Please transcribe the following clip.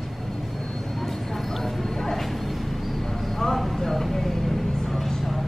Oh, the dog, yeah.